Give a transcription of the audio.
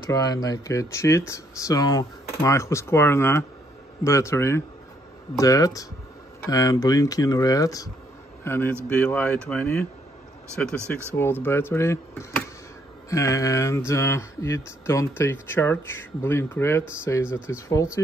Trying like a cheat. So my Husqvarna battery dead and blinking red, and it's BLi20 36 volt battery, and it don't take charge. Blink red, says that it's faulty.